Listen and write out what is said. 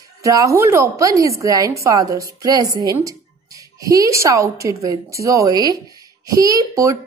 Rahul opened his grandfather's present. He shouted with joy. He put